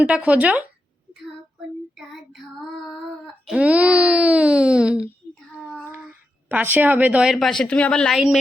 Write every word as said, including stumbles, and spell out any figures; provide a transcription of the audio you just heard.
কোনটা খোঁজো। ধ কোনটা? ধ। উম, ধ। পাশে হবে, দয়ের পাশে। তুমি আবার লাইন।